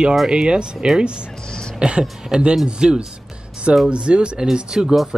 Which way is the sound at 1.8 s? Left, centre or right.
Right.